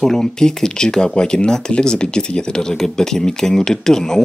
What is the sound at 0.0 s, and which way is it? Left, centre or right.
Speech, centre.